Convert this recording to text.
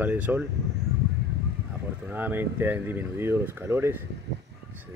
Sale el sol. Afortunadamente han disminuido los calores.